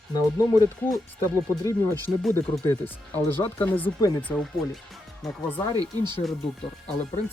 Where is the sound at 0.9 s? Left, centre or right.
Centre.